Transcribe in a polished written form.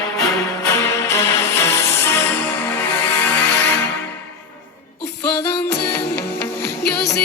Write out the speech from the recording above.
Ufalandım. Gözlerim.